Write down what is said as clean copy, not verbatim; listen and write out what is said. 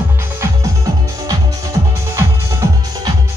(no speech)